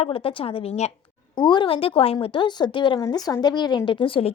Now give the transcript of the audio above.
குலத்தை சாதவிங்க. ஊர் வந்து கோயம்புத்தூர். சொத்து விவரம் வந்து சொந்த வீடு ரெண்டு இருக்குன்னு சொல்லி.